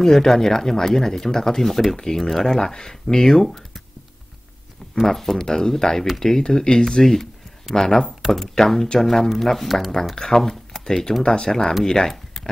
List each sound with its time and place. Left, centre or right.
0.0 s speech: centre
5.0 s speech: centre